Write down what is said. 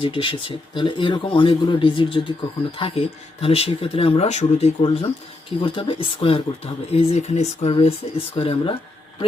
এসেছে। তাহলে এরকম অনেকগুলো ডিজিট যদি কখনো থাকে, তাহলে সেক্ষেত্রে আমরা শুরুতেই করলাম কি করতে হবে? স্কোয়ার করতে হবে। এই যে এখানে স্কোয়ার রয়েছে, স্কোয়ারে আমরা।